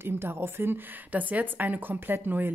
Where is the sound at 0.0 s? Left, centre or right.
Right.